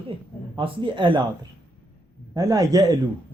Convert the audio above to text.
Asli ela'dır. Ela ye'lu.